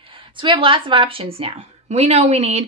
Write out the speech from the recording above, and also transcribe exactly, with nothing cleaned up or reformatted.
So we have lots of options now. We know we need